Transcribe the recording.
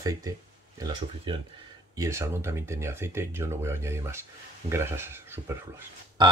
Aceite en la sofrición y el salmón también tenía aceite, yo no voy a añadir más grasas superfluas.